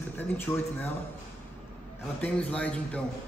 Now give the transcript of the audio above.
Até 28 nela. Ela tem um slide então.